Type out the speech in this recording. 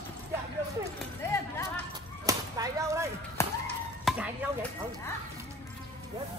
Chạy đâu đây? Chạy đi đâu vậy? Ừ.